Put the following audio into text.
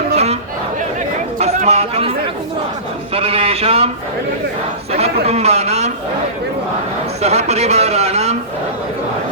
ಅಸ್ಮಾಕಂ ಸರ್ವೇಷಾಂ ಸಹ ಕುಟುಂಬಾನಾಂ ಸಹ ಪರಿವಾರಾಣಾಂ.